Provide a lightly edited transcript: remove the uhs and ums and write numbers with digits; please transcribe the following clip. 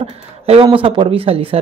Ahí vamos a poder visualizar.